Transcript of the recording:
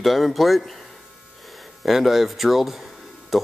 Diamond plate, and I have drilled the